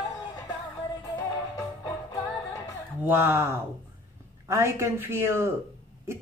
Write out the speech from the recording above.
Wow. I can feel it.